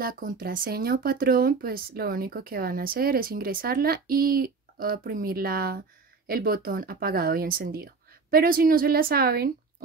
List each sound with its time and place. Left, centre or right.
0.0 s speech: right